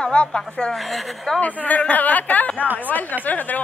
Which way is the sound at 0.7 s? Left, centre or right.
Centre.